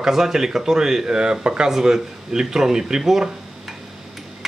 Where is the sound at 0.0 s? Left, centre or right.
Centre.